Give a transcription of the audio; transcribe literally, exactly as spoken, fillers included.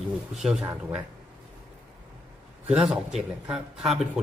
มีผู้เชี่ยวชาญถูกไหม คือถ้าสองเจ็ดเนี่ยถ้าถ้าเป็นคน